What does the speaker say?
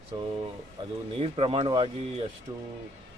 So ಅದು ನೀರು ಪ್ರಮಾಣವಾಗಿ ಅಷ್ಟು.